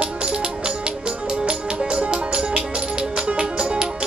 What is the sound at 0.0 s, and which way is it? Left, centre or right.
Music, right.